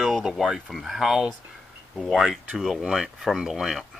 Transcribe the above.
The white from the house, the white to the lamp from the lamp.